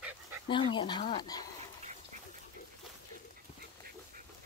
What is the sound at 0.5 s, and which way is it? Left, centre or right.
Speech, centre.